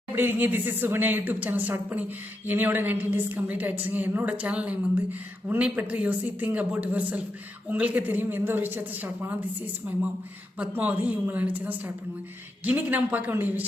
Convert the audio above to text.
எப்படி இருக்கீங்க? This is Sukanya. YouTube channel start பண்ணி என்னையோட 19 டேஸ் கம்ப்ளீட் ஆயிடுச்சுங்க. என்னோட சேனல் நேம் வந்து உன்னை பற்றி யோசி, think about your self. உங்களுக்கே தெரியும், எந்த ஒரு விஷயத்தை ஸ்டார்ட் பண்ணால் this is my mom Padmavathi, இவங்களை நினச்சி தான் ஸ்டார்ட் பண்ணுவேன். இன்னைக்கு நம்ம பார்க்க வேண்டிய விஷயம்.